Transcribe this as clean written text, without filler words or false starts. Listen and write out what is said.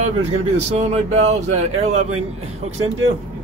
There's going to be the solenoid valves that air leveling hooks into.